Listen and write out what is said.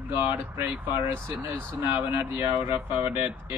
God, pray for us sinners, now and at the hour of our death.